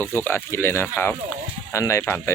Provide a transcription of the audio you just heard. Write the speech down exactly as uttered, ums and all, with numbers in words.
ทุกๆอาทิตย์เลยนะครับ ท่านใดผ่านไป